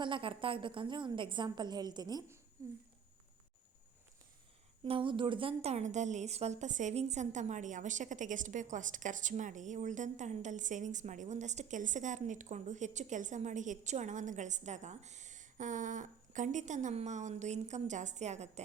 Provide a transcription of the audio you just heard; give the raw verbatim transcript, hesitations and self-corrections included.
ಆಗಿ ಅರ್ಥ ಆಗಬೇಕಂದ್ರೆ ಒಂದು ಎಕ್ಸಾಂಪಲ್ ಹೇಳ್ತೀನಿ. ನಾವು ದುಡಿದಂಥ ಹಣದಲ್ಲಿ ಸ್ವಲ್ಪ ಸೇವಿಂಗ್ಸ್ ಅಂತ ಮಾಡಿ, ಅವಶ್ಯಕತೆಗೆ ಎಷ್ಟು ಬೇಕೋ ಅಷ್ಟು ಖರ್ಚು ಮಾಡಿ, ಉಳಿದಂಥ ಹಣದಲ್ಲಿ ಸೇವಿಂಗ್ಸ್ ಮಾಡಿ, ಒಂದಷ್ಟು ಕೆಲಸಗಾರನ್ನ ಇಟ್ಕೊಂಡು ಹೆಚ್ಚು ಕೆಲಸ ಮಾಡಿ ಹೆಚ್ಚು ಹಣವನ್ನು ಗಳಿಸಿದಾಗ ಖಂಡಿತ ನಮ್ಮ ಒಂದು ಇನ್ಕಮ್ ಜಾಸ್ತಿ ಆಗುತ್ತೆ.